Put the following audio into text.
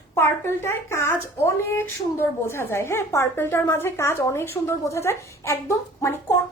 পার্পলটায় কাজ অনেক সুন্দর বোঝা যায়। হ্যাঁ, পার্পলটার মাঝে কাজ অনেক সুন্দর বোঝা যায়, একদম মানে।